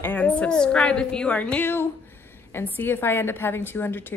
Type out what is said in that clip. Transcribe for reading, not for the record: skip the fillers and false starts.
And subscribe if you are new, and see if I end up having 200